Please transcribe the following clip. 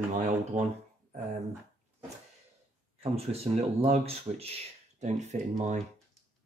My old one comes with some little lugs which don't fit in my